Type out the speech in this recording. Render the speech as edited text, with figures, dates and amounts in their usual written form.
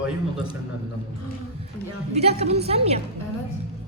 O da senin elinden oldu. Bir dakika, bunu sen mi yaptın? Evet.